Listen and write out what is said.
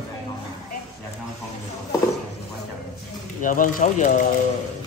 Dạ vâng, 6 giờ.